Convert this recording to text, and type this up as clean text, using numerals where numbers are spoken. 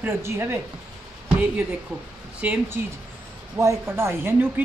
फिरोजी है वे। ये देखो सेम चीज, वा एक कढ़ाई है न्यू की।